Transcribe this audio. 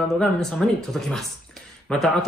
などが皆様に届きます。また、あと